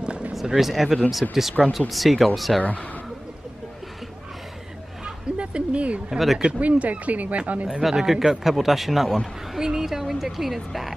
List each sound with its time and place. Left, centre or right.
0.0 s a sound: right
0.3 s a man's voice: centre
2.6 s speech: left
5.0 s a sound: right
6.0 s a man's voice: centre
6.6 s speech: right
7.8 s a man's voice: centre